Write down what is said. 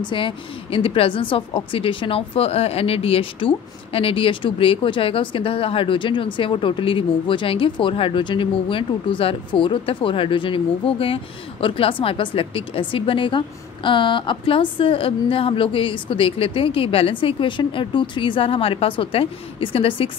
से हैं in the presence of oxidation of NADH2, NADH2 break हो जाएगा, उसके अंदर हाइड्रोजन जो उनसे हैं वो टोटली रिमूव हो जाएंगे। 4 हाइड्रोजन रिमूव हुए हैं, 2 2 are 4 होता है, 4 हाइड्रोजन रिमूव हो गए हैं और क्लास हमारे पास लैक्टिक एसिड बनेगा। अब क्लास हम लोग इसको देख लेते हैं कि बैलेंस है इक्वेशन। 2 3 are हमारे पास होता है, इसके अंदर 6।